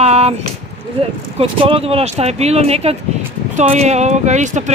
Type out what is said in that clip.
A kod kolodvora šta je bilo nekad, to je isto.